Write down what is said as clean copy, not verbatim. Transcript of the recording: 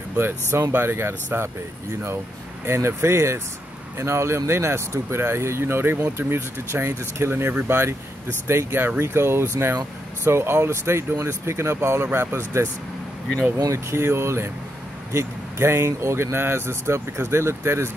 But somebody got to stop it, you know. And the feds and all them, they not stupid out here. You know, they want the music to change. It's killing everybody. The state got RICOs now. So all the state doing is picking up all the rappers that's, you know, want to kill and get gang organized and stuff, because they look at that as